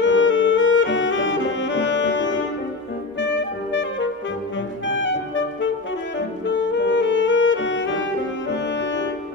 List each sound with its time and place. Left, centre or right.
0.0 s music: left
3.2 s saxophone: left
4.6 s music: left